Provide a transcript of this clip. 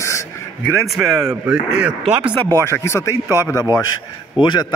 Grandes tops da Bosch, aqui só tem top da Bosch. Hoje é